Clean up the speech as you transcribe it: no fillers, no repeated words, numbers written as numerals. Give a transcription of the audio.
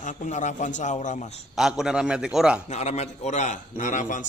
Aku nak Avanza ora, Mas. Aku nek Matic ora. Nak Matic ora, nak Avanza.